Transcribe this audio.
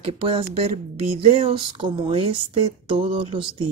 Que puedas ver videos como este todos los días.